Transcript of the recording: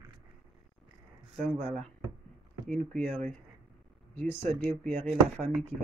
Donc voilà, une cuillerée. Juste deux cuillerées, la famille, qui va.